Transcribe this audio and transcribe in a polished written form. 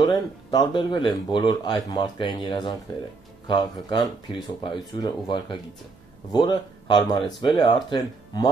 Տարբերվել են բոլոր այդ մարդկային երազանքները, քաղաքական փիլիսոփայությունը ու վարքագիծը, որը հարմարեցվել է արդեն։